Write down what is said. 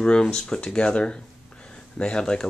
Rooms put together, and they had like a